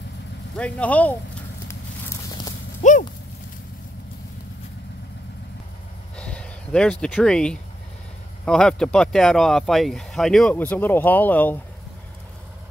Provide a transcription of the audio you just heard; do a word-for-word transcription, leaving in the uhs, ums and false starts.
Right in the hole. Woo! There's the tree. I'll have to butt that off. I, I knew it was a little hollow.